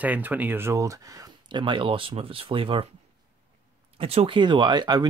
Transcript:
10, 20 years old, it might have lost some of its flavour. It's okay though. I wouldn't.